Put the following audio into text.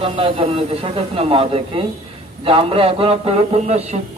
জননেত্রী শেখ হাসিনা মহোদয়কে যে আমরা এখনো পরিপূর্ণ।